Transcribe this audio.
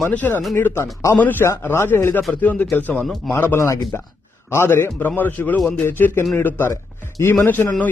ಮನುಷ್ಯನನ್ನು ನೀಡುತ್ತಾನೆ. ಆ ಮನುಷ್ಯ ರಾಜ ಹೇಳಿದ ಪ್ರತಿಯೊಂದು ಕೆಲಸವನ್ನು ಮಾಡಬಲ್ಲನಾಗಿದ್ದ. ಆದರೆ ಬ್ರಹ್ಮ ಋಷಿಗಳು ಒಂದು ಎಚ್ಚರಿಕೆಯನ್ನು ನೀಡುತ್ತಾರೆ. ಈ ಮನುಷ್ಯನನ್ನು.